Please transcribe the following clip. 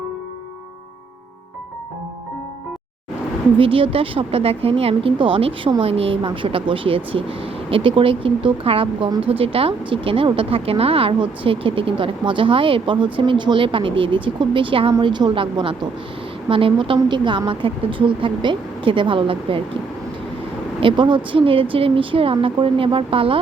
ভিডিওতে আর সবটা দেখাইনি, আমি কিন্তু অনেক সময় নিয়ে এই মাংসটা কষিয়েছি। এতে করে কিন্তু খারাপ গন্ধ যেটা চিকেনের ওটা থাকে না, আর হচ্ছে খেতে কিন্তু অনেক মজা হয়। এরপর হচ্ছে আমি ঝোলের পানি দিয়ে দিচ্ছি। খুব বেশি আহামরি ঝোল রাখবো না তো, মানে মোটামুটি গা মাখা একটা ঝোল থাকবে, খেতে ভালো লাগবে আর কি। এরপর হচ্ছে নেড়ে চেড়ে মিশিয়ে রান্না করে নেবার পালা।